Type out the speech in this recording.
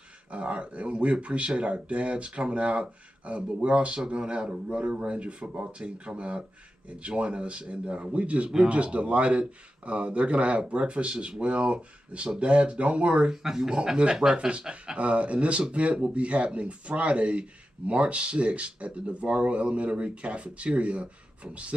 And we appreciate our dads coming out, but we're also going to have a Rudder Ranger football team come out and join us. And we're just delighted. They're going to have breakfast as well. And so, dads, don't worry. You won't miss breakfast. And this event will be happening Friday, March 6th at the Navarro Elementary Cafeteria from 6